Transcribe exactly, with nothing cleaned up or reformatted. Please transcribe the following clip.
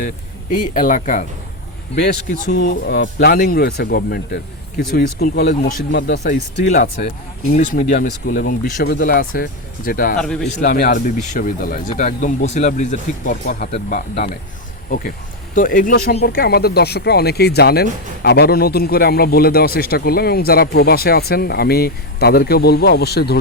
এই এলাকার বেশ কিছু প্ল্যানিং রয়েছে গভর্নমেন্টের, কিছু স্কুল, কলেজ, মসজিদ, মাদ্রাসা স্টিল আছে, English medium school এবং বিশ্ববিদ্যালয় আছে, যেটা ইসলামী আরবি বিশ্ববিদ্যালয়, যেটা একদম বসিলা ব্রিজের ঠিক পরপর হাতের ডানে। ওকে, তো এগুলো সম্পর্কে আমাদের দর্শকরা অনেকেই জানেন, আবারও নতুন করে আমরা বলে দেওয়ার চেষ্টা করলাম। এবং যারা প্রবাসে আছেন আমি তাদেরকেও বলবো অবশ্যই।